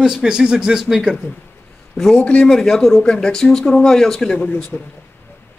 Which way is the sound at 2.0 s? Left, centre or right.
Centre.